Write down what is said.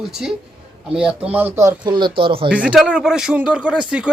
খুলছি আমি, এত মাল তো আর খুললে তো আর হয় না। ডিজিটালের উপরে সুন্দর করে।